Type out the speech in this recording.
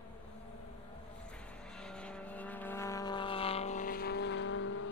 (no speech)